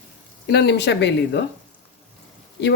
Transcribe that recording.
ಇನ್ನೊಂದು ನಿಮಿಷ ಬೇಯಲಿ ಇದು. ಇವಾಗ.